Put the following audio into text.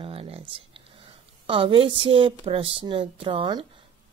છે. હવે છે પ્રશ્ન 3.